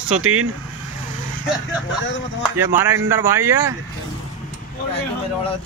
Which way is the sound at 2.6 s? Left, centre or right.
Centre.